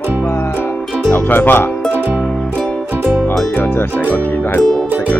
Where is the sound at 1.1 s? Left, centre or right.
Left.